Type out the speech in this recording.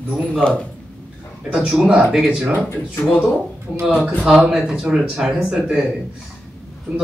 누군가 일단 죽으면 안 되겠지만 죽어도 뭔가 그 다음에 대처를 잘 했을 때 좀 더.